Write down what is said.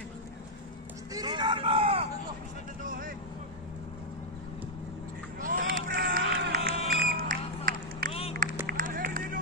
4-2!